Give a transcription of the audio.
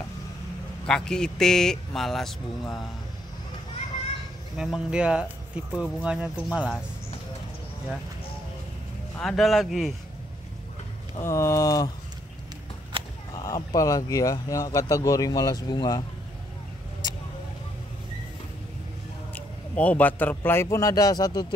Kaki itik malas bunga. Memang dia tipe bunganya tuh malas ya. Ada lagi apa lagi ya yang kategori malas bunga. Oh, butterfly pun ada satu tuh.